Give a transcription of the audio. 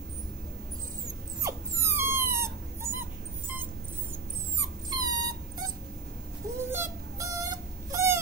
(no speech)